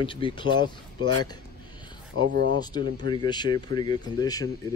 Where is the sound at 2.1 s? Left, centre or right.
Right.